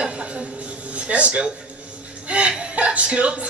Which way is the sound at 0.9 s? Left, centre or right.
Right.